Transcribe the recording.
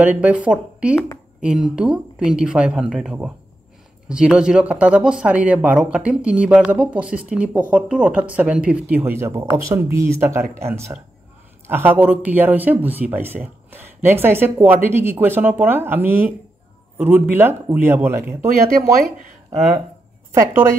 Divided by 40 into 2500 হ'ব। 0 0 কাটা যাব, চাৰিৰে 12 কাটিম, তিনিবাৰ যাব, 25 3 75, অৰ্থাৎ 750 হৈ যাব। Option B is the correct answer. আশা কৰোঁ ক্লিয়াৰ হৈছে, বুজি পাইছে। নেক্সট আহিছে কোৱাড্ৰেটিক ইকুৱেশ্যনৰ পৰা আমি ৰুটবিলাক উলিয়াব লাগে। তো ইয়াতে মই ফেক্টৰাইজেশ্যন।